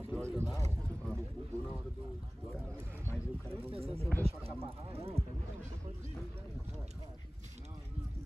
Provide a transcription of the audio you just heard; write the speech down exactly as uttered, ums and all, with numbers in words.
Mas o cara.